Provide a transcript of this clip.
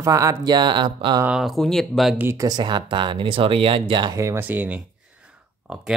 Manfaat kunyit bagi kesehatan. Ini sorry ya, jahe masih ini. Oke.